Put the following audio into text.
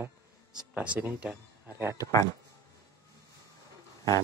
sebelah sini dan area depan. Nah,